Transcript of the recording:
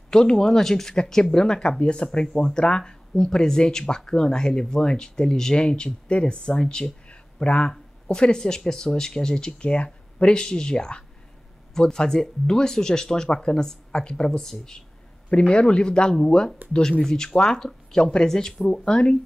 Todo ano a gente fica quebrando a cabeça para encontrar um presente bacana, relevante, inteligente, interessante para oferecer às pessoas que a gente quer prestigiar. Vou fazer duas sugestões bacanas aqui para vocês. Primeiro, o livro da Lua 2024, que é um presente para o ano.